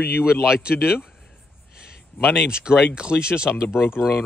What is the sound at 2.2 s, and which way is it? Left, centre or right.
Speech, centre.